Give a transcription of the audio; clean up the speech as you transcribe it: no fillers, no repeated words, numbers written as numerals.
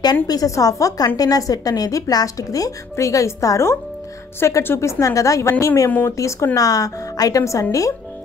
10 pieces of container set అనేది ప్లాస్టిక్ది ఫ్రీగా ఇస్తారు. సో ఇక్కడ చూపిస్తున్నాను కదా, ఇవన్నీ మేము తీసుకున్న ఐటమ్స్ అండి.